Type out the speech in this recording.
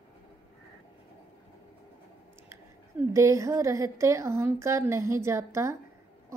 देह रहते अहंकार नहीं जाता।